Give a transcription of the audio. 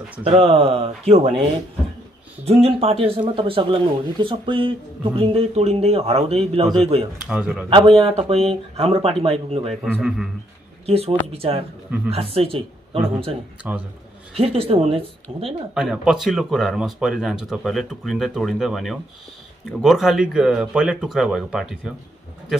तर के हो भने जुन जुन पार्टीहरूसँग तपाईँ संलग्न हुनुहुन्थ्यो त्यो सबै टुक्रिँदै तोडिँदै हराउँदै बिलाउँदै गयो। अब यहाँ तपाईँ हाम्रो पार्टीमा आइपुग्नु भएको छ, के सोच विचार खासै चाहिँ एउटा हुन्छ नि? हजुर, फेरि त्यस्तो हुँदैन। होइन, पछिल्लो कुराहरूमा परि जान्छु। तपाईँहरूले टुक्रिँदै तोडिँदै भन्यो, गोर्खा लिग पहिल्यै टुक्रा भएको पार्टी थियो।